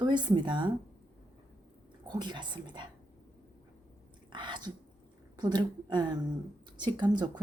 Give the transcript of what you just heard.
또 있습니다. 고기 같습니다. 아주 식감 좋고요.